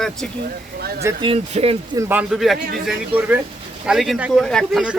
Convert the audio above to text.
যাচ্ছে কি যে তিন ফ্রেন্ড তিন বান্ধবী একই ডিজাইনই করবে, তাহলে কিন্তু এক থানের।